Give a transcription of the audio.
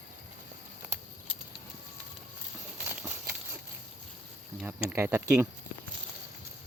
นี่ครับ กรรไกรตัดกิ่ง